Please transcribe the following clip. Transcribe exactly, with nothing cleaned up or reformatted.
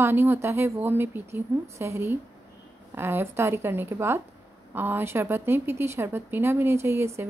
पानी होता है वो मैं पीती हूँ सहरी इफ्तारी करने के बाद। शरबत नहीं पीती, शरबत पीना भी नहीं चाहिए, इससे।